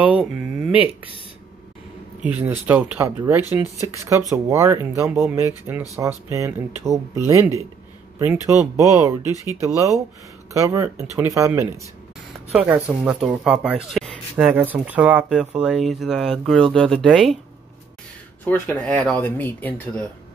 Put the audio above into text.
Mix. Using the stovetop directions, 6 cups of water and gumbo mix in the saucepan until blended. Bring to a boil, reduce heat to low, cover in 25 minutes. So I got some leftover Popeyes chicken. Then I got some tilapia fillets that I grilled the other day. So we're just going to add all the meat into the